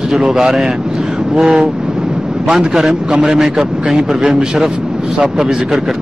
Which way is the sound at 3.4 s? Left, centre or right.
Centre.